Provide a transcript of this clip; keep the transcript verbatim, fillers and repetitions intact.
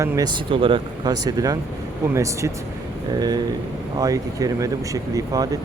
Mescit olarak kastedilen bu mescit e, ayet-i kerimede bu şekilde ifade.